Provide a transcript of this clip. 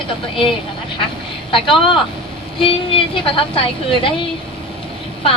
กับตัวเองอะนะคะ แต่ก็ที่ประทับใจคือได้ ฟัง